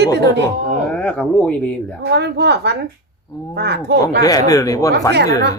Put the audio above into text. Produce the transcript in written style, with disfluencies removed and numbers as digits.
ติเดี๋ยวนี้ เออ ก็งูอีหลีนั่นแหละ เพราะว่ามันพ่อฝัน โอ้ ปาดโทษ ของแท้เด้อนี่ บ่ฝันเด้อนี่